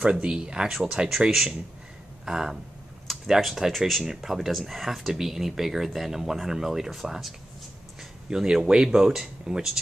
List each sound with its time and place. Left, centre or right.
0.0 s speech: right
2.2 s speech: centre
8.3 s speech: centre